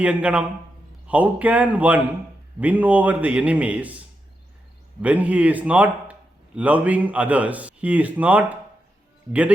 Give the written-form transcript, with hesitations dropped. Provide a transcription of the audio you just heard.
எங்கனம்? How can one win over the enemies when he is not loving others, he is not getting